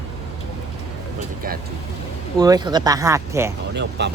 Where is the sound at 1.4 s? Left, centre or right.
Right.